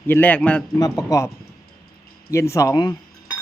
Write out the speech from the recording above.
เย็นแรกมาประกอบ เย็นสอง